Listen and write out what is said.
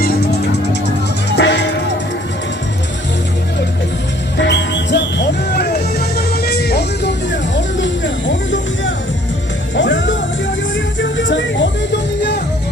자, 어느 동이냐, 어느 동이냐, 어느 동이냐, 어느 동, 어디, 어디, 어디, 어디, 어디, 자, 어느 동이냐?